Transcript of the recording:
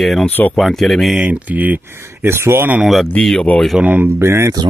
Non so quanti elementi, e suonano da Dio poi, sono veramente.